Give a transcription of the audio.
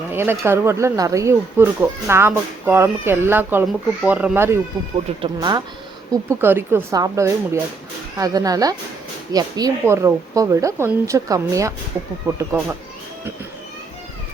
ஏன்னா கருவாட்டில் நிறைய உப்பு இருக்கும். நாம் குழம்புக்கு எல்லா குழம்புக்கும் போடுற மாதிரி உப்பு போட்டுட்டோம்னா உப்பு கறிக்கும், சாப்பிடவே முடியாது. அதனால் எப்பயும் போடுற உப்பை விட கொஞ்சம் கம்மியாக உப்பு போட்டுக்கோங்க.